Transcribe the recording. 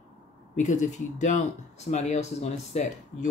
Because if you don't, somebody else is going to set